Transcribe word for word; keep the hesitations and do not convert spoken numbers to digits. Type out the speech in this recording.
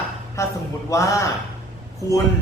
ถ้าสมมุติว่า คุณ